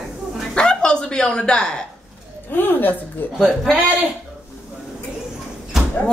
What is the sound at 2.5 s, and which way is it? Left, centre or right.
Speech, left.